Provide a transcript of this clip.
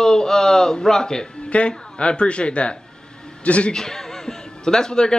Rocket, okay? I appreciate that. Just so that's what they're going